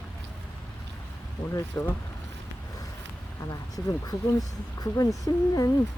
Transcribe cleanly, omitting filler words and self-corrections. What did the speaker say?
오늘 또 아마 지금 구근 심는.